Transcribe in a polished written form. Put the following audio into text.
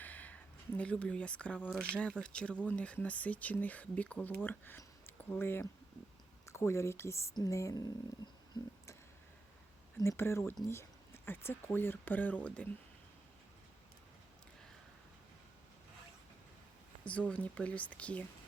Не люблю яскраво рожевих, червоних, насичених біколор, коли колір якийсь неприродній, а це колір природи. Зовні пелюстки.